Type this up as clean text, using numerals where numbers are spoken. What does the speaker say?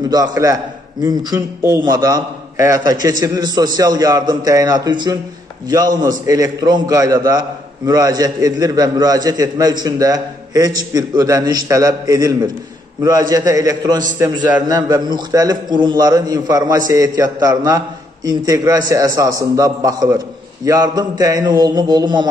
Müdaxilə mümkün olmadan həyata keçirilir. Sosial yardım təyinatı üçün yalnız elektron qaydada müraciət edilir və müraciət etmək üçün də heç bir ödəniş tələb edilmir. Müraciətə elektron sistem üzərindən və müxtəlif qurumların informasiya ehtiyatlarına inteqrasiya əsasında baxılır. Yardım təyin olunub olunmaması.